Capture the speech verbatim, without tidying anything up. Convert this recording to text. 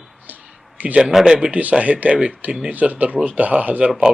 की ज्यांना डायबिटीस आहे त्या व्यक्तींनी जर दररोज दहा हजार पावलं.